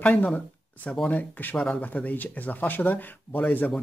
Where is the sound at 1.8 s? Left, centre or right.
Left.